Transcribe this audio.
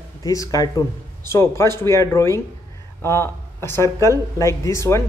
This cartoon. So first we are drawing a circle like this one.